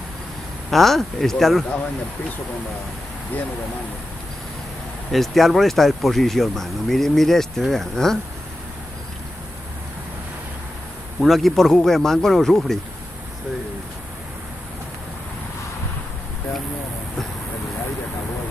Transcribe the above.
¿Ah? Este árbol en el piso con la lleno de mango. Este árbol está a disposición, mano. Mire, mire este, vea. ¿Ah? Uno aquí por jugo de mango no sufre. Sí. Este año el aire acabó.